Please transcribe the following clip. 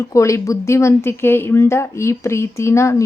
ತಿಳ್ಕೊಳ್ಳಿ, ಬುದ್ಧಿವಂತಿಕೆಯಿಂದ ಈ ಪ್ರೀತಿನ.